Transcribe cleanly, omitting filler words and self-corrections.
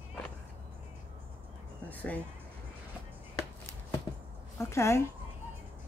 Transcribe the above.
Let's see. Okay.